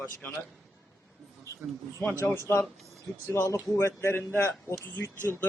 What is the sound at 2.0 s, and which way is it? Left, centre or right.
Speech, centre.